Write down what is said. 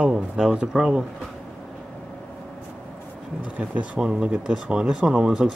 That was the problem. Look at this one, look at this one. This one almost looks